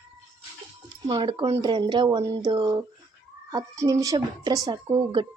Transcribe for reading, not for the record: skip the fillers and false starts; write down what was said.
ಮಾಡಿಕೊಂಡ್ರೆ ಅಂದರೆ ಒಂದು 10 ನಿಮಿಷ ಬಿಟ್ಟರೆ ಸಾಕು. ಗಟ್ಟಿ.